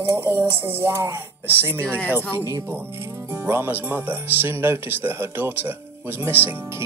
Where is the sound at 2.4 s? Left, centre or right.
Right.